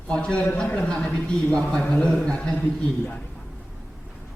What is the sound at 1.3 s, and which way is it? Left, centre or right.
A man's voice, centre.